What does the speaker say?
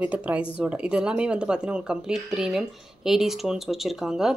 With ப்ரைஸஸோட. இது எல்லாமே வந்து பார்த்தீங்கன்னா உங்களுக்கு கம்ப்ளீட் ப்ரீமியம் ஏடி ஸ்டோன்ஸ் வச்சுருக்காங்க.